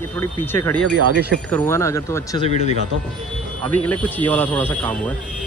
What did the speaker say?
ये थोड़ी पीछे खड़ी है, अभी आगे शिफ्ट करूँगा ना अगर तो अच्छे से वीडियो दिखाता हूँ। अभी के लिए कुछ ये वाला थोड़ा सा काम हुआ है।